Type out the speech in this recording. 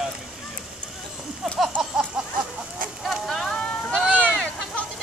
Come here. Come hold the